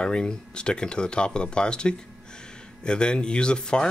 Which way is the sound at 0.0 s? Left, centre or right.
Centre.